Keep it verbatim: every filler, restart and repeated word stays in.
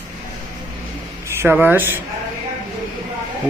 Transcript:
शाबाश।